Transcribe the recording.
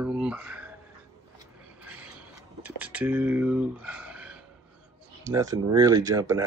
Nothing really jumping out.